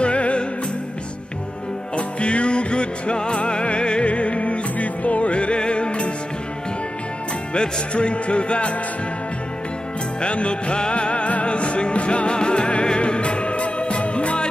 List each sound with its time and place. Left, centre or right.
0.0 s music: left
2.0 s music: left
7.5 s speech: left
10.2 s music: left